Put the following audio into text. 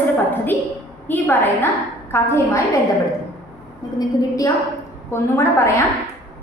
പദ്ധതി ഈ പറയുന്ന കഥയുമായി ബന്ധപ്പെടുത്തുന്നു. നിങ്ങൾക്ക് കിട്ടിയോ? ഒന്നും കൂടെ പറയാം.